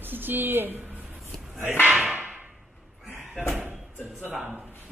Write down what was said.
是鸡。哎呀，正吃饭。